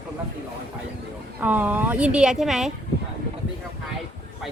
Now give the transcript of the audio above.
คนละ400ไปอย่างเดียว อ๋อ อินเดียใช่ไหม ใช่ปกติเขาขายไป